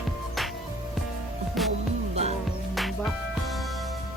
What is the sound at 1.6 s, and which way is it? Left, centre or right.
Music, centre.